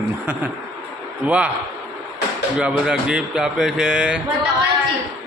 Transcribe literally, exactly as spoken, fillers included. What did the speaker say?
વાહ, જો આ બધા ગિફ્ટ આપે છે.